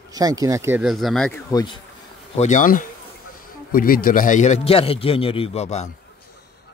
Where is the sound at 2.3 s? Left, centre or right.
Left.